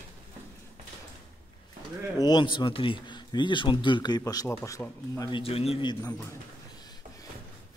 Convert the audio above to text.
Он, смотри, видишь, он дырка и пошла, пошла. На видео не видно будет.